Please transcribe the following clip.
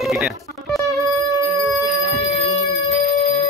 ठीक है।